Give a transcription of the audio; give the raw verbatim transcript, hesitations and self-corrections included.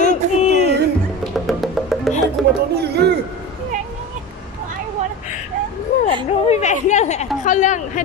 กูตื่น กูมาตอนนี้หรือ พี่แบงค์ไอ้หัว เหมือนดูพี่แบงค์เนี่ยแหละเข้าเรื่องให้